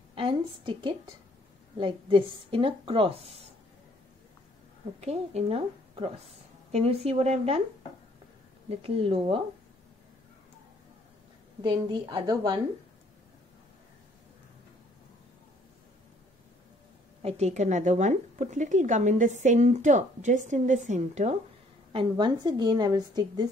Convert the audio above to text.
And stick it like this in a cross. Okay, in a cross. Can you see what I've done? Little lower. Then the other one, I take another one, put little gum in the center, just in the center, and once again I will stick this.